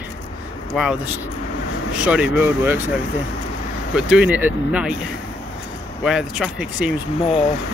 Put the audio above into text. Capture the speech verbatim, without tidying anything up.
Wow, the shoddy roadworks and everything. But doing it at night, where the traffic seems more